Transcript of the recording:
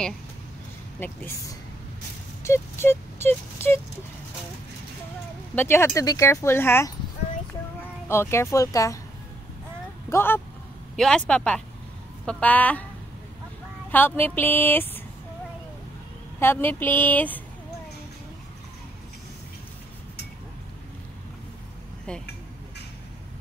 Here. Like this. Chut, chut, chut, chut. But you have to be careful, ha? Oh, careful ka. Go up. You ask Papa. Papa, help me please. Help me please. Okay.